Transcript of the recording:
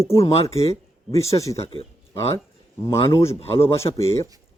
কুকুর মার খেয়ে বিশ্বাসী থাকে, আর মানুষ ভালোবাসা পেয়ে।